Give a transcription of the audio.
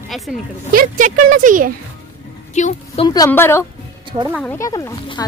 ऐसे निकल गया। यार चेक करना चाहिए। क्यों, तुम प्लम्बर हो? छोड़ना, हमें क्या करना है।